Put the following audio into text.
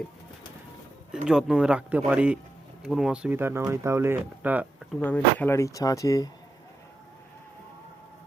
যত্ন রাখতে পারি, কোনো অসুবিধা না হয়, তাহলে একটা টুর্নামেন্ট খেলার ইচ্ছা আছে।